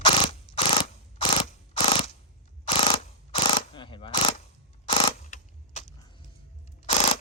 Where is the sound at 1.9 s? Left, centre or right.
Centre.